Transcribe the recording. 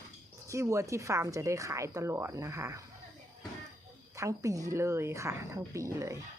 ขี้วัวที่ฟาร์มจะได้ขายตลอดนะคะ ทั้งปีเลยค่ะ ทั้งปีเลย